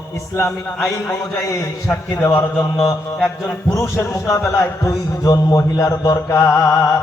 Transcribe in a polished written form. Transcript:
Islamic আইন অনুযায়ী সাক্ষী দেওয়ার জন্য একজন পুরুষের মোকাবেলায় দুইজন মহিলার দরকার।